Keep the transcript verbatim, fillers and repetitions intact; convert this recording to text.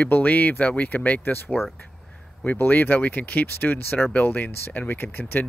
We believe that we can make this work. We believe that we can keep students in our buildings and we can continue.